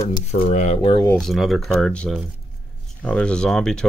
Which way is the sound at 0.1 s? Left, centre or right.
Left.